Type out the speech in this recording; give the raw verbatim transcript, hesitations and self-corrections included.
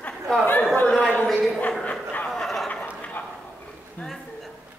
uh, for her and I when we get older.